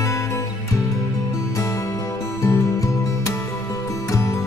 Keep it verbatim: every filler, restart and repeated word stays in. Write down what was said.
(no speech)